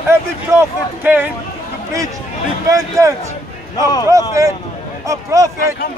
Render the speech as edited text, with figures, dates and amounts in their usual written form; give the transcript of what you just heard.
Every prophet came to preach repentance. A prophet.